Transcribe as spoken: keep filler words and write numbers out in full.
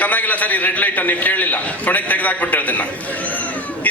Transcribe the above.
ಚೆನ್ನಾಗಿಲ್ಲ ಸರ್ ಈ red light, ನೀವು ಕೇಳಲಿಲ್ಲ, ಕೊನೆಗೆ ತೆಗೆದಾಕ್ಬಿಟ್ಟೆ ಅದನ್ನ.